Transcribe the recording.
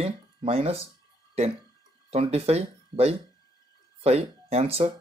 Minus 10, 25 by 5 answer.